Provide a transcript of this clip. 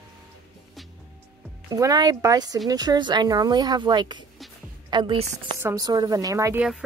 When I buy signatures, I normally have like at least some sort of a name idea for